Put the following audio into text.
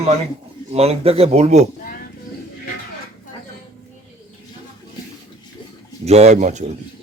মানিকদাকে বলবো। জয় মা চণ্ডী।